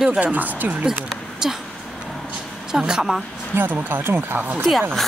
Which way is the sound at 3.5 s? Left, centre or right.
Right.